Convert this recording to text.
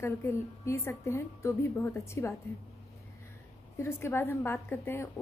करके पी सकते हैं तो भी बहुत अच्छी बात है। फिर उसके बाद हम बात करते हैं।